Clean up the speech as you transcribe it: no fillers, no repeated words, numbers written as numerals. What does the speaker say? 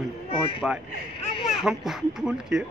पहुँच पाए। हमको हम भूल गए।